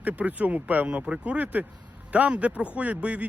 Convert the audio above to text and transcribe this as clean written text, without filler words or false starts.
при цьому, певно, прикурити. Там, де проходять бойові.